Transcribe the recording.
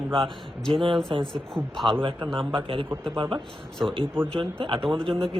তোমরা জেনারেল সায়েন্সে খুব ভালো একটা নাম্বার ক্যারি করতে পারবা। সো এই পর্যন্ত। আর তোমাদের জন্য।